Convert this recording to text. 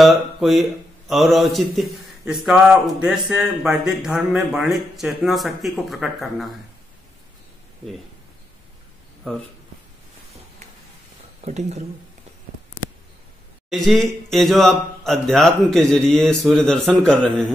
कोई और औचित्य? इसका उद्देश्य वैदिक धर्म में वर्णित चेतना शक्ति को प्रकट करना है। जी। और कटिंग करो जी। ये जो आप अध्यात्म के जरिए सूर्य दर्शन कर रहे हैं।